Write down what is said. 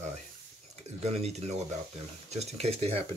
You're going to need to know about them just in case they happen.